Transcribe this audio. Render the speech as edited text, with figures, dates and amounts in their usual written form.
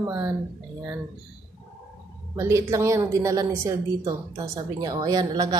Ayan. Maliit lang yan, dinala ni Sir dito. Tapos sabi niya, oh, ayan, alaga.